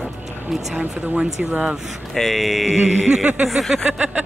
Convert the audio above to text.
Make time for the ones you love. Hey.